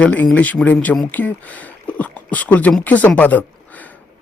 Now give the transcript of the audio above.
English मिडियमचे मुख्य स्कूलचे मुख्य संपादक.